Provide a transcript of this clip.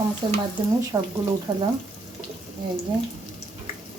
চামচের মাধ্যমে সবগুলো উঠালাম। এই যে।